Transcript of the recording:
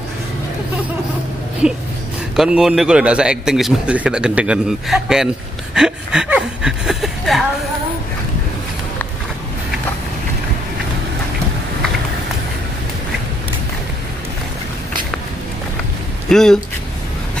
Kan ngono iku lho, ndak usah acting wis kita gendengan Ken. Ya Allah. Yuk.